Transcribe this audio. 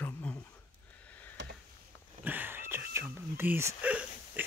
Tso nti xwb.